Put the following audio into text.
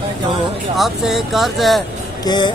तो आपसे एक अर्ज़ है कि।